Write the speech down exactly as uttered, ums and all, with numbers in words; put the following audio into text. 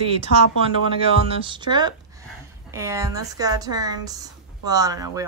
The top one to want to go on this trip. And this guy turns, well, I don't know, we